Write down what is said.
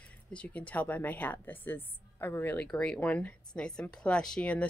As you can tell by my hat, this is a really great one. It's nice and plushy in the